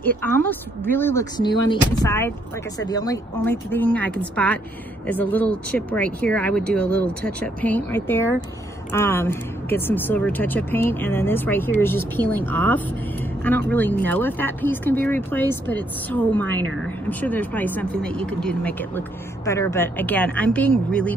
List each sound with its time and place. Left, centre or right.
0.2 s speech: centre